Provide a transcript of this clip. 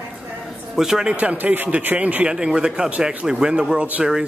Was there any temptation to change the ending where the Cubs actually win the World Series?